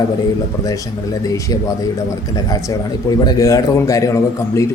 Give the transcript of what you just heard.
വരെയുള്ള പ്രദേശങ്ങളിലെ ദേശീയപാതയുടെ വർക്കിന്റെ കാഴ്ചകളാണ്. ഇപ്പോൾ ഇവിടെ ഗേഡറും കാര്യങ്ങളൊക്കെ കംപ്ലീറ്റ്.